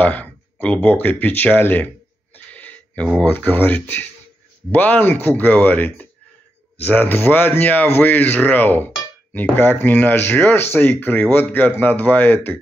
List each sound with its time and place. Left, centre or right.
0.0 s speech: left
2.3 s a sound: left
3.3 s speech: left